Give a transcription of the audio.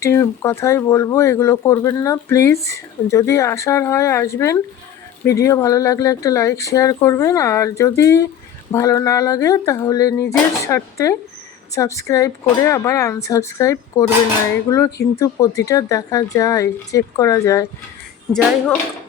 কথাই বলবো, এগুলো করবেন না প্লিজ। যদি আসার হয় আসবেন। ভিডিও ভালো লাগলে একটা লাইক শেয়ার করবেন, আর যদি ভালো না লাগে তাহলে নিজের স্বার্থে সাবস্ক্রাইব করে আবার আনসাবস্ক্রাইব করবেন না। এগুলো কিন্তু প্রতিটা দেখা যায়, চেক করা যায়। যাই হোক।